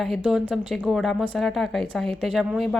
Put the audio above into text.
आहे. 2 चमचे गोडा मसाला टाकायचा आहे, त्याच्यामुळे.